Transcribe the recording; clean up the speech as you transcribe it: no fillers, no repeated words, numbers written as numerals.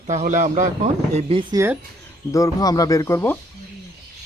তাহলে আমরা এখন এই বিসি এর দৈর্ঘ্য আমরা বের করব।